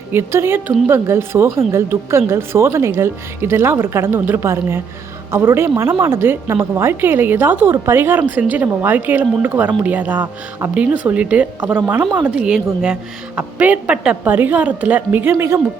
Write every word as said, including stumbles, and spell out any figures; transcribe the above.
எத்தனையோ துன்பங்கள், சோகங்கள், துக்கங்கள், சோதனைகள் இதெல்லாம் அவர் கடந்து வந்திருப்பாருங்க. அவருடைய மனமானது நமக்கு வாழ்க்கையில் ஏதாவது ஒரு பரிகாரம் செஞ்சு நம்ம வாழ்க்கையில் முன்னுக்கு வர முடியாதா அப்படின்னு சொல்லிட்டு அவர் மனமானது ஏங்குங்க. அப்பேற்பட்ட பரிகாரத்தில் மிக மிக முக்கிய.